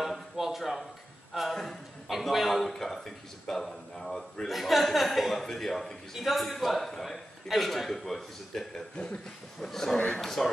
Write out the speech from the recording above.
While drunk. I'm not an advocate. I think he's a bellend now. I really liked him before that video. I think he's He does good work, though. He does do good work. He's a dickhead, though. Sorry.